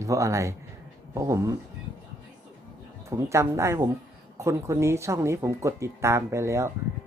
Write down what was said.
เพราะอะไร เพราะผมจำได้ผมคนคนนี้ช่องนี้ผมกดติดตามไปแล้ว